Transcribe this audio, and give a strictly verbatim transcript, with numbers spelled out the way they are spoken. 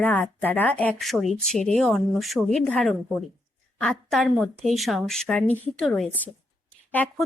আত্মারা এক শরীর ছেড়ে অন্য শরীর ধারণ করি। আত্মার মধ্যেই সংস্কার নিহিত রয়েছে। এখন।